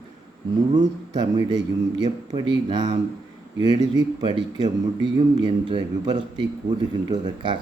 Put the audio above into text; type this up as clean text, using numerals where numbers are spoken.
முழு தமிழையும் எப்படி நாம் எழுதி படிக்க முடியும் என்ற விவரத்தை கூறுகின்றதற்காக.